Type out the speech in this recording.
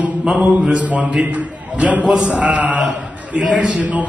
Mama responde, yɛnkɔ saa election no.